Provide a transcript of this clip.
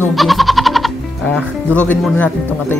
Durugin muna natin itong atay.